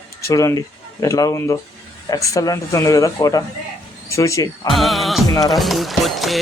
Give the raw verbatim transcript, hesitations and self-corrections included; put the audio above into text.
చూడండి ఎలా ఉందో, ఎక్సలెంట్ ఉంది కదా కోట. చూసి ఆనందించినారా?